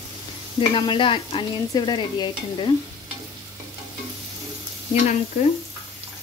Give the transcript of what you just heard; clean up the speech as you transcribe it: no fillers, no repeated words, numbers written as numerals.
ഇത് നമ്മളുടെ അനിയൻസ് ഇവിടെ റെഡി ആയിട്ടുണ്ട്. ഇനി നമുക്ക്